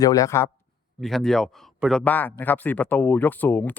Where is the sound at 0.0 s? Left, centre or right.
Centre.